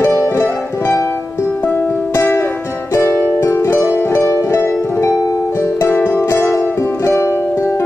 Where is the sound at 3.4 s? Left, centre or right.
Left.